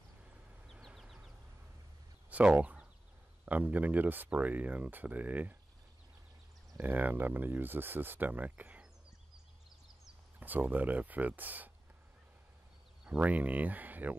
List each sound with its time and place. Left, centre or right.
0.7 s a sound: centre
2.2 s a sound: centre
3.4 s speech: right
6.8 s speech: right
10.4 s speech: right
13.0 s speech: centre